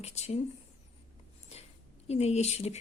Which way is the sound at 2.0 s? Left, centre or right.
Left.